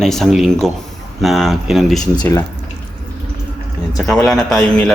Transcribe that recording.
Na isang linggo na kinondisyon sila. Ayan. Tsaka wala na tayong nila.